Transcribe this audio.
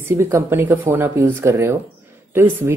किसी भी कंपनी का फ़ोन आप यूज़ कर रहे हो तो इस